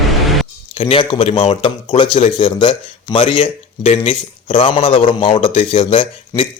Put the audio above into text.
கன்னியாகுமரி மாவட்டம் குளச்சலை சேர்ந்த மரிய டென்னிஸ், ராமநாதபுரம் மாவட்டத்தை சேர்ந்த.